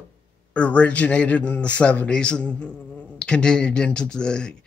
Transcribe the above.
Originated in the 70s and continued into the